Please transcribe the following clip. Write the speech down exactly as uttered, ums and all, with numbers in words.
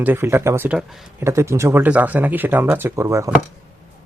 যে filter capacitor, এটাতে তিনশো ভোল্টেজ আছে নাকি সেটা আমরা চেক করবো এখন।